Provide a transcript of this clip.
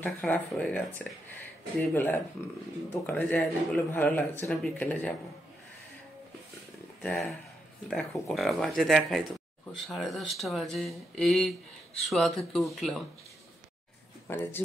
খারাপ হয়ে গেছে। বেলা দোকানে যায়নি বলে ভালো লাগছে না, বিকেলে যাব। তা দেখো কটা বাজে, দেখাই তো। 10:30 বাজে, এই শোয়া থেকে উঠলাম। মানে।